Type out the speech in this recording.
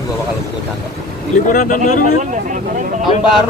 Gua bakal gue tangkap. Liburan tahun baru. Tahun baru.